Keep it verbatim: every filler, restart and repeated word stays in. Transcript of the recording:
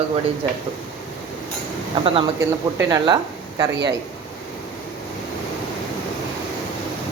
പൊടിയും ചേർത്തു. അപ്പം നമുക്കിന്ന് പുട്ടിനുള്ള കറിയായി.